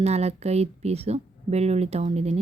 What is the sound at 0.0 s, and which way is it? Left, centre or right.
Speech, right.